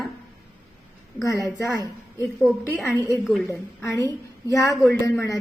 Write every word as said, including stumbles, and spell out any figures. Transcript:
घालायचा आहे, एक पोपटी आणि एक गोल्डन. आणि ह्या गोल्डन मण्यात.